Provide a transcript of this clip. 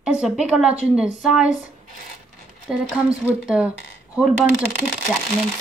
It's a bigger larger than size. Then it comes with the whole bunch of Tic Tac mints.